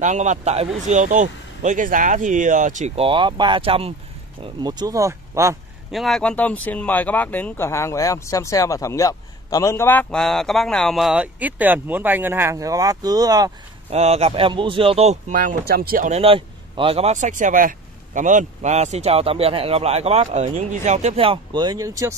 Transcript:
Đang có mặt tại Vũ Duy Ô tô với cái giá thì chỉ có 300 một chút thôi. Vâng, những ai quan tâm xin mời các bác đến cửa hàng của em xem xe và thẩm nghiệm. Cảm ơn các bác. Và các bác nào mà ít tiền muốn vay ngân hàng thì các bác cứ gặp em Vũ Duy Ô tô, mang 100 triệu đến đây rồi các bác xách xe về. Cảm ơn và xin chào tạm biệt, hẹn gặp lại các bác ở những video tiếp theo với những chiếc.